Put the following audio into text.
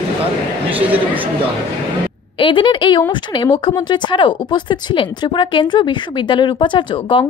তার মিশে যেতে অসুবিধা হয়। এদিনের এই অনুষ্ঠানে মুখ্যমন্ত্রী ছাড়াও উপস্থিত ছিলেন ত্রিপুরা কেন্দ্রীয় বিশ্ববিদ্যালয়ের উপাচার্য গঙ্গা।